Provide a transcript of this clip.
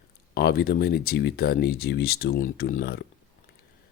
ఆ విధమైన జీవితాన్ని జీవిస్తూ ఉంటున్నారు.